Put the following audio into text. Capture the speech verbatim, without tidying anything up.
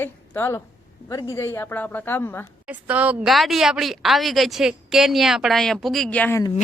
તો હાલો, વર્ગી જઈએ આપણા આપણા કામમાં. તો ગાડી આપણી આવી ગઈ છે કેન્યા, આપણા અહીંયા પૂગી ગયા હે.